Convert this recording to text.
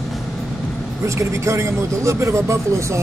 We're just going to be coating them with a little bit of our buffalo sauce.